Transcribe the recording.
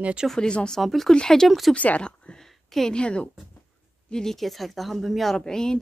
تشوفوا les ensembles، كل حاجة مكتوب سعرها. كاين هذو les liquettes هكذا هم ب 140.